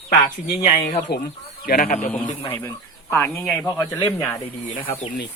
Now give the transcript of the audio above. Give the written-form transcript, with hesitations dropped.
ปากสีใหญ่ๆครับผมเดี๋ยวนะครับเดี๋ยวผมดึงมาให้เบิ่งปากใหญ่ๆเพราะเขาจะเล่มหญ้าได้ดีนะครับผมนี่